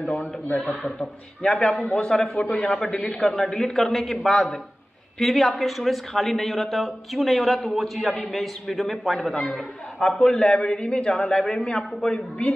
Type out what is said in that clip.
Don't backup करता हूँ। यहाँ पे आपको बहुत सारे फोटो यहाँ पर डिलीट करना है। डिलीट करने के बाद फिर भी आपके स्टोरेज खाली नहीं हो रहा था, क्यों नहीं हो रहा, तो वो चीज़ अभी मैं इस वीडियो में पॉइंट बताने वाला हूँ। आपको लाइब्रेरी में जाना, लाइब्रेरी में आपको ऊपर बिन।